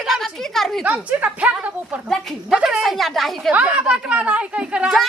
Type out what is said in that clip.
की करबी तू? गमछी का फेंक देबो ऊपर। देखी देखी सैया डाही के। हां बटवा डाही कहि के।